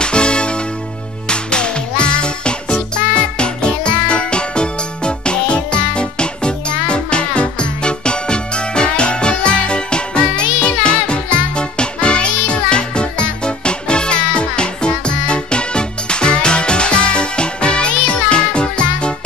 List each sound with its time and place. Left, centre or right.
0.0 s music: left